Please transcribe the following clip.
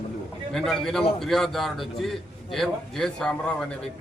నిన్నటి దినము ఫిర్యాదుదారుడు వచ్చి జె శ్యామరావు అనే వ్యక్తి.